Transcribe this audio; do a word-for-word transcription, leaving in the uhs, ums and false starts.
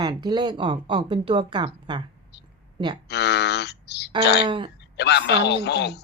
ดที่เลขออกออกเป็นตัวกลับค่ะ เนี่ย อืม เอ่ ใช่ อ แต่ว่ามาออกมาออก